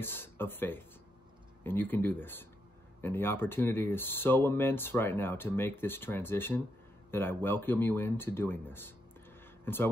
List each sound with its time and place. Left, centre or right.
0.0 s speech: centre